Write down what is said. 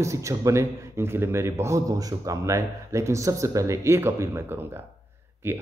शिक्षक बने, इनके लिए मेरी बहुत बहुत शुभकामनाएं। लेकिन सबसे पहले एक अपील मैं करूंगा कि।